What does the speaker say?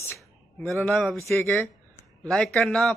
मेरा नाम अभिषेक है। लाइक करना।